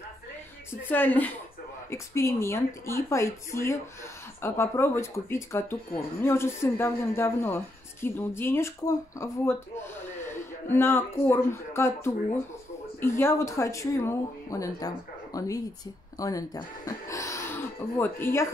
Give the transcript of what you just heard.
Социальный эксперимент и пойти попробовать купить коту корм. Мне уже сын давным-давно скинул денежку, вот, на корм коту. И я вот хочу ему... Вон он там, он, видите? Он он там. Вот, и я